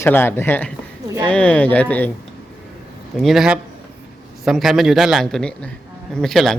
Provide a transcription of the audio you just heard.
ฉลาดนะฮะ หนูย้าย เออย้ายตัวเอง ตรงนี้นะครับสำคัญมันอยู่ด้านหลังตัวนี้นะไม่ใช่หลัง